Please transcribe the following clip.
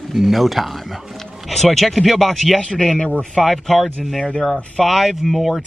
No time. So I checked the P.O. Box yesterday and there were 5 cards in there. There are 5 more.